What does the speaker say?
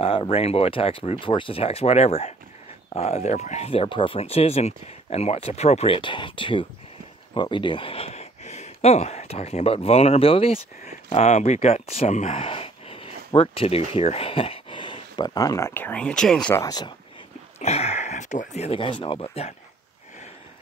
Rainbow attacks, brute force attacks, whatever their preference is and what's appropriate to what we do. Oh, talking about vulnerabilities, we've got some work to do here, but I'm not carrying a chainsaw, so I have to let the other guys know about that.